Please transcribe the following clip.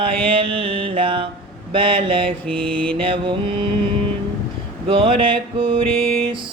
എല്ലാ ബലഹീനവും ഘോരക്കുരിശ്.